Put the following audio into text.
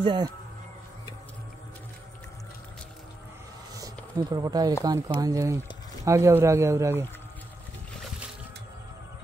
जाए। पटपटाए कान कहाँ जगह आगे और आगे और आगे।